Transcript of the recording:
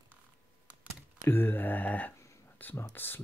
It's not.